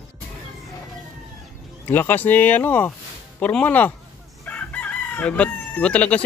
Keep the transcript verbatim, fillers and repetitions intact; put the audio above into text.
Lakas ni ano ah, Foreman ah. Ay, ba't, ba't talaga si